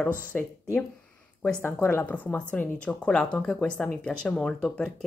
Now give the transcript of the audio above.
Rossetti. Questa ancora la profumazione di cioccolato, anche questa mi piace molto perché